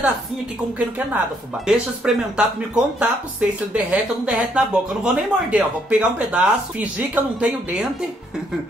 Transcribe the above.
Pedacinho aqui como quem não quer nada, fubá. Deixa eu experimentar pra me contar pra vocês se ele derrete ou não derrete na boca. Eu não vou nem morder, ó. Vou pegar um pedaço, fingir que eu não tenho dente.